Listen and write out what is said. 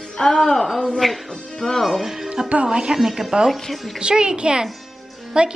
Oh, I was like, a bow. A bow, I can't make a bow. I can't make a bow. Sure you can. Like